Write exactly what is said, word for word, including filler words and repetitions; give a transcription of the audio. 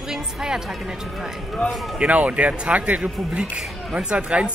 Übrigens Feiertag in der Türkei. Genau, der Tag der Republik neunzehnhundertdreiundzwanzig.